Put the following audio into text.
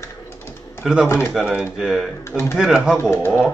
그러다 보니까는 이제 은퇴를 하고.